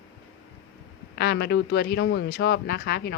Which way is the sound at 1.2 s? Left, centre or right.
Left.